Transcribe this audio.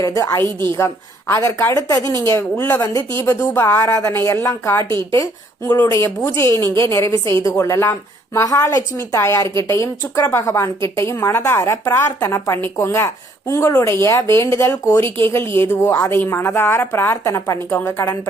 ஐதீகம். அதற்கு அடுத்தது நீங்க உள்ள வந்து தீபதூப ஆராதனை எல்லாம் காட்டிட்டு உங்களுடைய பூஜையை நீங்க நிறைவு செய்து கொள்ளலாம். மகாலட்சுமி தாயார் கிட்டையும் சுக்கிர பகவான் கிட்டையும் மனதார பிரார்த்தனை பண்ணிக்கோங்க. உங்களுடைய வேண்டுதல் கோரிக்கைகள் எதுவோ அதை மனதார பிரார்த்தனை பண்ணிக்கோங்க. கடன்.